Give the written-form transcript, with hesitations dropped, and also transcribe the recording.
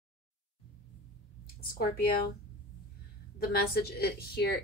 Scorpio, the message here